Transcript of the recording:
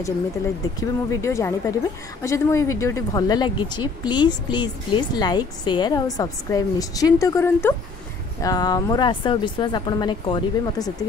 ଯେମିତି ହେଲେ ଦେଖିବେ ମୋ ଭିଡ଼ିଓ, ଜାଣିପାରିବେ। ଆଉ ଯଦି ମୋ ଏଇ ଭିଡ଼ିଓଟି ଭଲ ଲାଗିଛି, please please please like, share ଆଉ ସବସ୍କ୍ରାଇବ୍ ନିଶ୍ଚିନ୍ତ କରନ୍ତୁ। ମୋର ଆଶା ଓ ବିଶ୍ୱାସ ଆପଣମାନେ କରିବେ, ମୋତେ ସେତିକି।